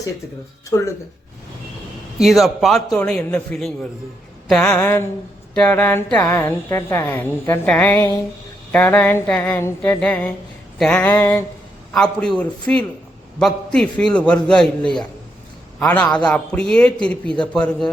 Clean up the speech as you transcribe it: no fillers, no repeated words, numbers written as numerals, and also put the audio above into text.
சேர்த்துக்கிறது சொல்லுங்க. இதை பார்த்தோன்னே என்ன ஃபீலிங் வருது? டான் டடான் டான் டடான் டடான் டடான் டான் டடான் டான், அப்படி ஒரு ஃபீல், பக்தி ஃபீல் வருதா இல்லையா? ஆனால் அதை அப்படியே திருப்பி இதை பாருங்க.